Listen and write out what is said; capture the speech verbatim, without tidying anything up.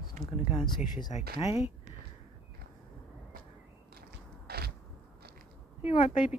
So I'm gonna go and see if she's okay. You all right, baby?